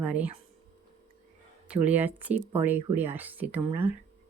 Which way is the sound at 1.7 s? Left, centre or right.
Centre.